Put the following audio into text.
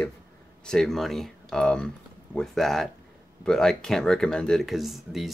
Save money with that, but I can't recommend it because